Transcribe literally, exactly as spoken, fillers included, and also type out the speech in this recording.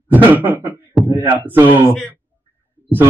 So. So.